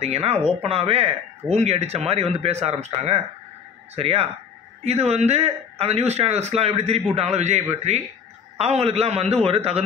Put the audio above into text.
பார்த்தீங்கன்னா ஓப்பனாகவே ஓங்கி அடித்த மாதிரி வந்து பேச ஆரம்பிச்சிட்டாங்க. சரியா? இது வந்து அந்த நியூஸ் சேனல்ஸ்லாம் எப்படி திருப்பி விட்டாங்களோ விஜயை பற்றி, அவங்களுக்கெல்லாம் வந்து ஒரு தகுந்த.